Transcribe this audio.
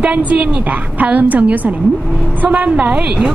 단지입니다. 다음 정류소는 소만마을.